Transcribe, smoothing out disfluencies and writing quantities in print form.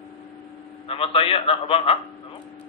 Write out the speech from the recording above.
Nama saya, abang, ah? Nama?